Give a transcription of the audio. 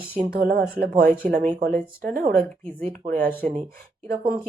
নিশ্চিন্ত হলাম। আসলে ভয় ছিলাম এই কলেজটা না ওরা ভিজিট করে আসেনি, কীরকম।